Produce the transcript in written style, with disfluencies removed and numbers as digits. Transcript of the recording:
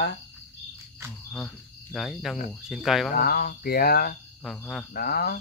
Đấy, đang ngủ trên cây bác. Đó, kìa. Ha. Đó.